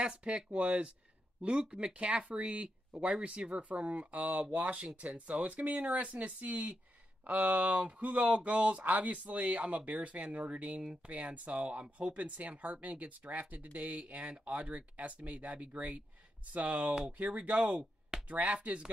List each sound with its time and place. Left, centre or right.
0.0 s speech: right